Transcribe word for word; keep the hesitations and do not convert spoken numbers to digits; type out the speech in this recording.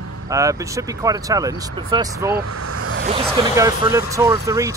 Uh, but it should be quite a challenge. But first of all, we're just gonna go for a little tour of the region.